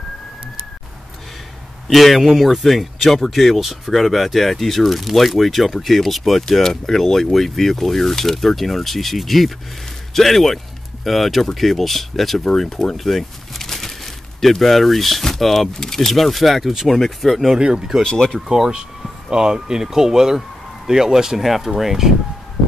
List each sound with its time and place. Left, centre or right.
1.9 s speech: centre
17.6 s speech: right
18.0 s speech: centre
18.5 s speech: centre
21.4 s speech: centre